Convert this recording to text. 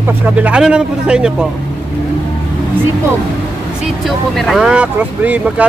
Pa sa kabila. Ano naman po ito sa inyo po? Sipom. Sitio Pomerania. Ah, crossbreed. Magkano?